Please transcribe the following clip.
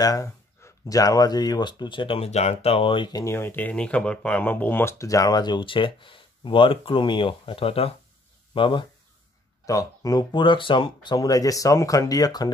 જાણવા જેવી વસ્તુ છે, તમે જાણતા હોય કે નહીં હોય તે નહીં ખબર, પણ આમાં બહુ મસ્ત જાણવા જેવું છે. વર્ગકૃમિઓ અથવા તો, બરાબર, તો નુપુરક સમુદાય જે સમખંડીય ખંડ.